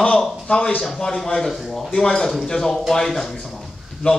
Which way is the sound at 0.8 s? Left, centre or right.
Centre.